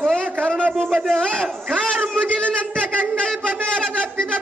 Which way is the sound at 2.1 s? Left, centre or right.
Left.